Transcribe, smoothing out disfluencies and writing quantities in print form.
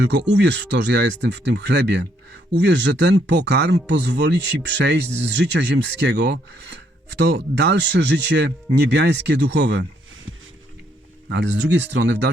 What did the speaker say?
Tylko uwierz w to, że ja jestem w tym chlebie. Uwierz, że ten pokarm pozwoli ci przejść z życia ziemskiego w to dalsze życie niebiańskie, duchowe. Ale z drugiej strony w dalszym